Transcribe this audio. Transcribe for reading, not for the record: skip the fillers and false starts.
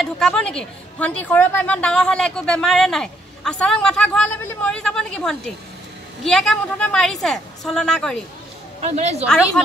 ঢুকাব নেকি ভণ্টি? সৰুৰ পৰা ইমান ডাঙৰ হ'লে একো বেমাৰে নাই, আচানক মাথা ঘূৰালে বুলি মৰি যাব নেকি ভণ্টি? গিয়েকে মুঠতে মাৰিছে চলনা কৰি। আৰু।